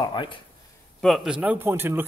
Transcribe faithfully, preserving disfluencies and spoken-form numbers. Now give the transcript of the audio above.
Like, but there's no point in looking.